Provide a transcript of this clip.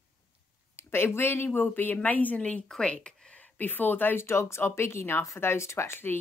But it really will be amazingly quick before those dogs are big enough for those to actually